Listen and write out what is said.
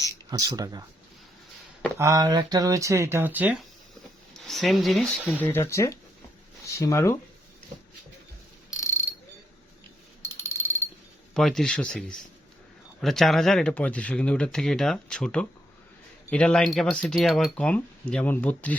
800 টাকা। আর একটা রয়েছে, এটা হচ্ছে সেম জিনিস, কিন্তু এটা হচ্ছে শিমারু 3500 সিরিজ। ওটা 4000, এটা 3500, কিন্তু ওটার থেকে এটা ছোট। এটা লাইন ক্যাপাসিটি আবার কম, যেমন 32।